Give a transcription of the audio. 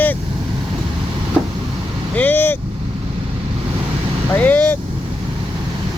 ก อีก ไปอีก